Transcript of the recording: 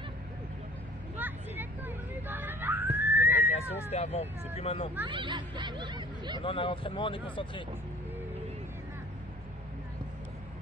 La récréation, c'était avant, c'est plus maintenant. Maintenant, on a l'entraînement, on est concentré.